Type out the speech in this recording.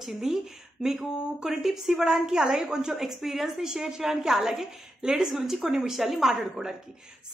వచ్చింది మీకు కొన్ని టిప్స్ ఇవ్వడానికి, అలాగే కొంచెం ఎక్స్పీరియన్స్ని షేర్ చేయడానికి, అలాగే లేడీస్ గురించి కొన్ని విషయాల్ని మాట్లాడుకోవడానికి.